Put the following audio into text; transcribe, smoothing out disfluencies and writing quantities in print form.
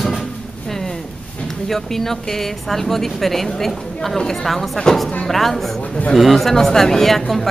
Yo opino que es algo diferente a lo que estábamos acostumbrados. No se nos había compartido.